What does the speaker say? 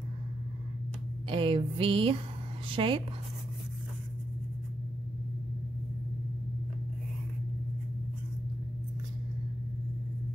A V shape.